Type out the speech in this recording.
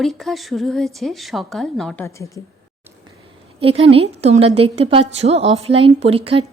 পরীক্ষা শুরু হয়েছে সকাল 9টা থেকে। এখানে তোমরা দেখতে পাচ্ছ অফলাইন পরীক্ষার।